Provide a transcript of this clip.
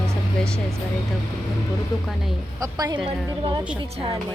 सगळे शेजारी इथं भरपूर दुकान आहे. पप्पा, हे मंदिर बघा तर बघू शकता. किती छान आहे.